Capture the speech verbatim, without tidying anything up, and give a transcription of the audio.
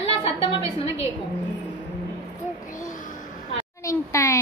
நல்லா சத்தமா பேசினா கேட்கும். Morning time.